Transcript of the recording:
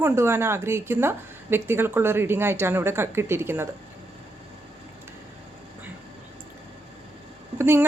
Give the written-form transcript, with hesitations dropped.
കൊണ്ടുപോകാൻ ആഗ്രഹിക്കുന്ന വ്യക്തികൾക്കുള്ള റീഡിംഗ് ആയിട്ടാണ് ഇവിടെ കിട്ടിയിരിക്കുന്നത്. അപ്പം നിങ്ങൾ